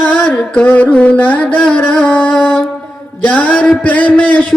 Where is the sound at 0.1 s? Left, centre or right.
Centre.